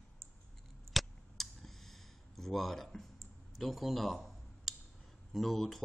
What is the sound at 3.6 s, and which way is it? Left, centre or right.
Speech, centre.